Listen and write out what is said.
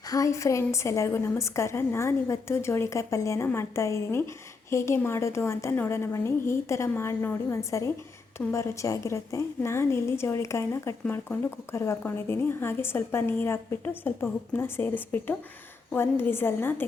Hi friends, ಎಲ್ಲರಿಗೂ ನಮಸ್ಕಾರ. ನಾನಿವತ್ತು ಜೋಳಿಕಾಯಿ ಪಲ್ಯನ ಮಾಡ್ತಾಯಿದ್ದೀನಿ. ಹೇಗೆ ಮಾಡೋದು ಅಂತ ನೋಡೋಣ ಬನ್ನಿ. ಈ ಥರ ಮಾಡಿ ನೋಡಿ ಒಂದ್ಸರಿ, ತುಂಬ ರುಚಿಯಾಗಿರುತ್ತೆ. ನಾನಿಲ್ಲಿ ಜೋಳಿಕಾಯಿನ ಕಟ್ ಮಾಡಿಕೊಂಡು ಕುಕ್ಕರ್ಗೆ ಹಾಕ್ಕೊಂಡಿದ್ದೀನಿ. ಹಾಗೆ ಸ್ವಲ್ಪ ನೀರು ಹಾಕ್ಬಿಟ್ಟು ಸ್ವಲ್ಪ ಉಪ್ಪನ್ನ ಸೇರಿಸ್ಬಿಟ್ಟು ಒಂದು ವಿಸಲ್ನ.